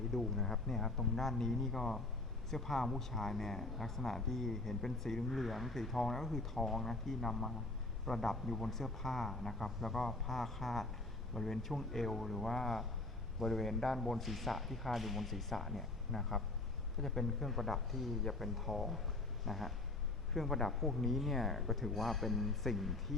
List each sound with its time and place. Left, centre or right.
0.1 s speech: centre